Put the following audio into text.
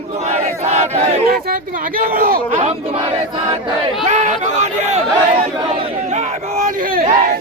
साहेब, तुम आगे बढ़ो, हम तुम्हारे साथ हैं. जय भवानी, जय भवानी.